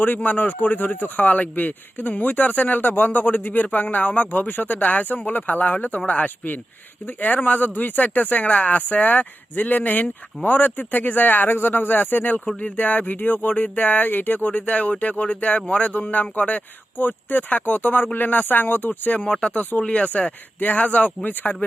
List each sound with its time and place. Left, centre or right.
0.0 s speech: left; by 20.1 s centre
20.6 s speech: left